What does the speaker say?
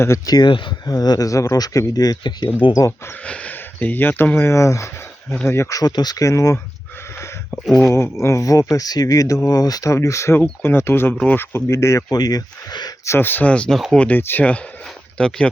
Ті заброшки, від яких я бував. Я там, якщо то скину в описі відео, ставлю ссылку на ту заброшку, біля якої це все знаходиться. Так як.